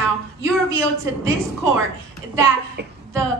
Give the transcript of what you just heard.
You revealed to this court that the